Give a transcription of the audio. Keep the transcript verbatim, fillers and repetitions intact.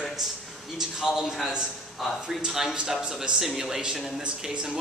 Each column has uh, three time steps of a simulation in this case. And